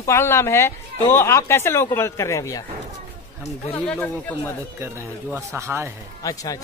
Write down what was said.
पाल नाम है, तो आप कैसे लोगों को मदद कर रहे हैं भैया? हम गरीब लोगों को मदद कर रहे हैं जो असहाय है। अच्छा।